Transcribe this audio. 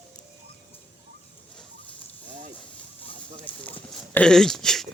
এই।